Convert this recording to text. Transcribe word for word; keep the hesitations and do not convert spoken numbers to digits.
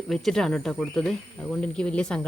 വെച്ചിട്ടാണ് കേട്ടോ കൊടുത്തത്. അതുകൊണ്ട് എനിക്ക് വലിയ സങ്കടം.